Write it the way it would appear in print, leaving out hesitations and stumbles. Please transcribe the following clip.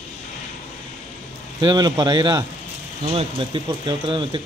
Cuídamelo para ir a... No me metí porque otra vez me metí.